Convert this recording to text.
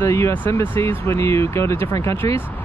The US embassies when you go to different countries.